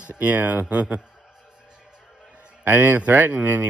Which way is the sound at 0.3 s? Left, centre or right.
Right.